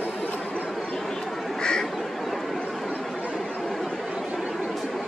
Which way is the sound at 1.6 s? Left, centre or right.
Centre.